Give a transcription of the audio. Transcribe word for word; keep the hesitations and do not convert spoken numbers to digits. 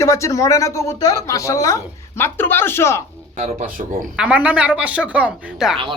দেখতে পাচ্ছেন মডার্না কবুতর, মাশাআল্লাহ, মাত্র বারোশো। আরো পাঁচশো কম। আমার নামে আরো পাঁচশো কম। তা। আমার।